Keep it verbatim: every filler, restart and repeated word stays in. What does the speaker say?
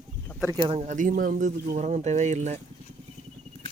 கத்திரிக்காய் தாங்க. அதிகமாக வந்து இதுக்கு உரங்க தேவையில்லை.